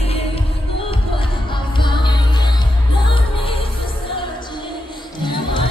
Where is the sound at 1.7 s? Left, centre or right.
Centre.